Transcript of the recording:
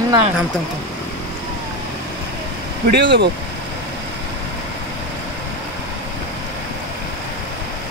थांब थांब थांब. व्हिडिओ घे भाऊ.